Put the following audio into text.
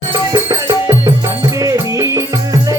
அன்பே நீ இல்லை.